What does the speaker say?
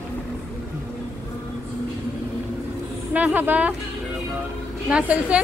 Merhaba. Nasılsın?